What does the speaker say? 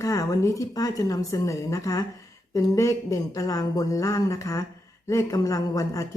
ค่ะวันนี้ที่ป้าจะนำเสนอนะคะ เป็นเลขเด่นตารางบนล่างนะคะ เลขกำลังวันอาทิตย์